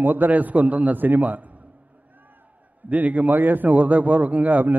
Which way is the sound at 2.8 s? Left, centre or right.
Right.